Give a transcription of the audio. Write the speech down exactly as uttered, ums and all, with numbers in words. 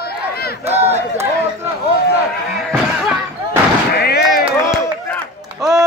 Otra, otra. ¡Oh!